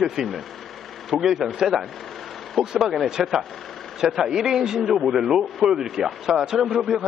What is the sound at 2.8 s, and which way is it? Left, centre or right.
Speech, centre.